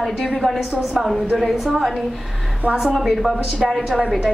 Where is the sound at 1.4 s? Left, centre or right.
Centre.